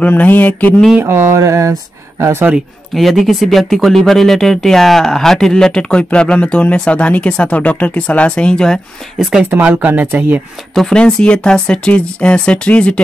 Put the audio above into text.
नहीं है। किडनी और यदि किसी व्यक्ति को लीवर रिलेटेड या हार्ट रिलेटेड कोई प्रॉब्लम है तो उनमें सावधानी के साथ और डॉक्टर की सलाह से ही जो है इसका इस्तेमाल करना चाहिए। तो फ्रेंड्स ये था सेट्रीज।